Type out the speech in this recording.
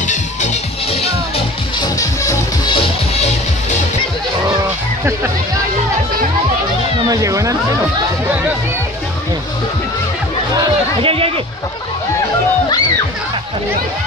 Oh. No me llegó en el pelo. Aquí, aquí, aquí.